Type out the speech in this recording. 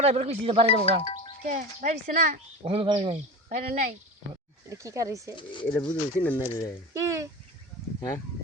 এবার কইছি যে বাড়ি যাবো গা। কে বাইরেছে না? ওখানে বাড়ি নাই। বাইরে নাই। এটা কি কারিছে? এটা বুঝেছি না রে। কি? হ্যাঁ।